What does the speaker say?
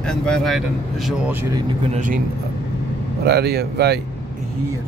En wij rijden, zoals jullie nu kunnen zien, rijden wij hier.